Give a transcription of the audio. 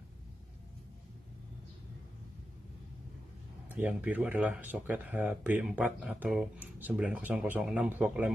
Yang biru adalah soket HB4 atau 9006 fog lamp.